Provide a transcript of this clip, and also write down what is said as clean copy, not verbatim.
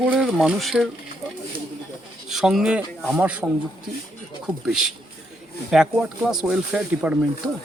মানুষের সঙ্গে আমার সংযুক্তি খুব বেশি। Backward class welfare department তো।